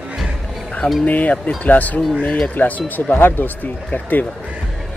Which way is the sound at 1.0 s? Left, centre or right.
Left.